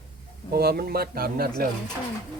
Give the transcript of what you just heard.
เพราะว่ามันมาตามนัดแล้ว สองสาม